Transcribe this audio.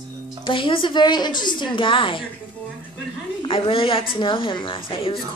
But he was a very interesting guy. I really got to know him last night. It was